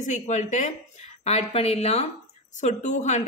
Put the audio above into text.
Equal to add பண்ணிடலாம். So 200.